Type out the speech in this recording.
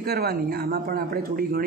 કરવાની. આમાં પણ આપણે થોડી ઘણી.